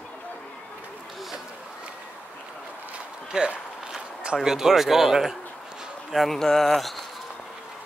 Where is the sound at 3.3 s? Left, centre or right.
Centre.